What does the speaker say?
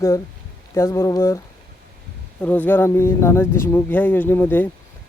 त्याचबरोबर रोजगार हमी नानाजी देशमुख ह्या योजनेमध्ये.